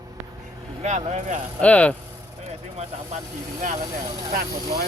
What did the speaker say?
ถึงน่านแล้วเนี่ย เออ ตั้งแต่ซื้อมา3 วันขี่ถึงน่านแล้วเนี่ยน่าน600